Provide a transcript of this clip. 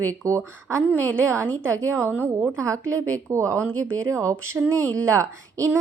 ಬೇಕು ಅಂದಮೇಲೆ ಅನಿತಾಗೆ ಅವನು ಓಟ್ ಹಾಕಲೇಬೇಕು, ಅವನಿಗೆ ಬೇರೆ ಆಪ್ಷನ್ನೇ ಇಲ್ಲ. ಇನ್ನು.